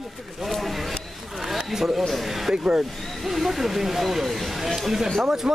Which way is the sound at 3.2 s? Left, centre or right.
Centre.